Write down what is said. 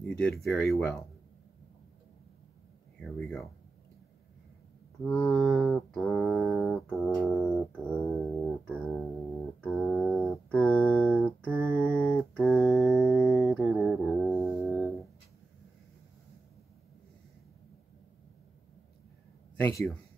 You did very well. Here we go. Thank you.